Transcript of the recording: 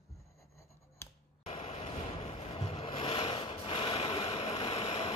(no speech)